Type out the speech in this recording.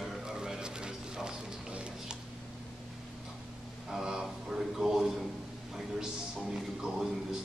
Are right up there as the toughest teams to play against? For the goalies, and like there's so many good goalies in this.